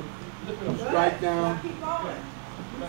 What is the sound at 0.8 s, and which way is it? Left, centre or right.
Speech, centre.